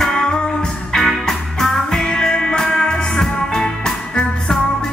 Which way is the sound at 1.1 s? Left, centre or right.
Centre.